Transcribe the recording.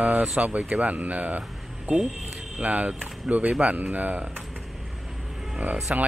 So với cái bản cũ là đối với bản xăng.